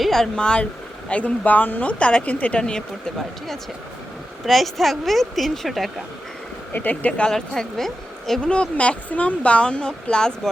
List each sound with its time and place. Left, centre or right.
0.0 s speech: centre
0.3 s speech: centre
3.2 s speech: centre
6.7 s speech: left
7.3 s speech: centre
8.4 s speech: centre